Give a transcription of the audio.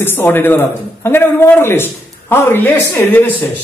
6 order വരുന്നത്. അങ്ങനെ ഒരുപാട് റിലേഷൻ. ആ റിലേഷൻ എഴുതിയതിനു ശേഷം.